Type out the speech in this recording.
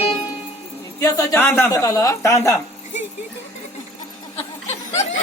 इतिहासाच्या थांब थांब. पुस्तकाला. थांब थांब.